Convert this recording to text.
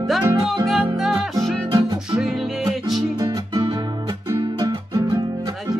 Дорога наши души лечит.